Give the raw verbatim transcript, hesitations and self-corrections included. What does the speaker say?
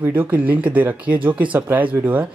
Video की link दे रखी है जो कि सरप्राइज वीडियो है।